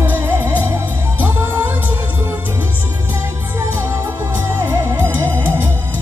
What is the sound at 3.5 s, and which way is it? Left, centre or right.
Music, right.